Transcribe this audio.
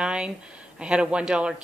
I had a $1